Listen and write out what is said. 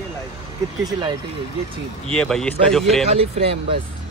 कितनी सी लाइट है ये चीज, ये भाई इसका जो फ्रेम, खाली फ्रेम बस।